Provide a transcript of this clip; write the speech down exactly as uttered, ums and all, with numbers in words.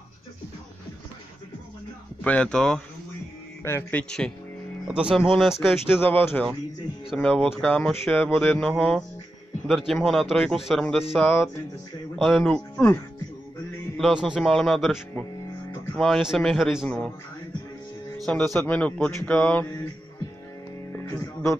Úplně to. Úplně v piči. A to jsem ho dneska ještě zavařil. Jsem měl od kámoše, od jednoho. Drtím ho na trojku sedmdesát. A najednou uh, dal jsem si málem na držku. Normálně se mi hryznul. Jsem deset minut počkal. Do